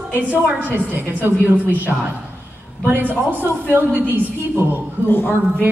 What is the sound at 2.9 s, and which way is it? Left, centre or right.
A woman's voice, right.